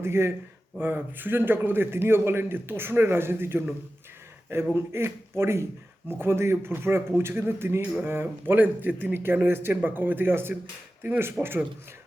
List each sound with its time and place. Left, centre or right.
0.0 s a man's voice: right
4.7 s a man's voice: right
11.4 s speech: centre